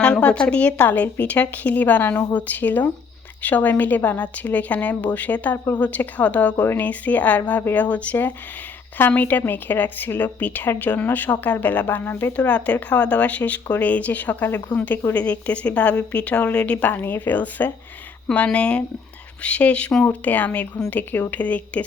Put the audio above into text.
তাল পাতা দিয়ে তালের পিঠার খিলি বানানো হচ্ছিল, সবাই মিলে বানাচ্ছিল এখানে বসে। তারপর হচ্ছে খাওয়া দাওয়া করে নিয়েছি। আর ভাবিরা হচ্ছে খামিটা মেখে রাখছিল পিঠার জন্য, সকালবেলা বানাবে। তো রাতের খাওয়া দাওয়া শেষ করে এই যে সকালে ঘুম থেকে উঠে দেখতেছি ভাবি পিঠা অলরেডি বানিয়ে ফেলছে। মানে শেষ মুহূর্তে আমি ঘুম থেকে উঠে দেখতেছি।